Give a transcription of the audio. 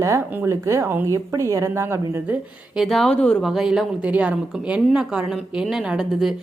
உங்களுக்கு அவங்க எப்படி இறந்தாங்க அப்படின்றது ஏதாவது ஒரு வகையில் உங்களுக்கு தெரிய ஆரம்பிக்கும். என்ன காரணம், என்ன நடந்தது?